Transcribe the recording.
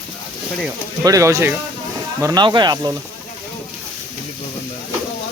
पडेगावचे आहे का? बरं, नाव काय आपल्याला?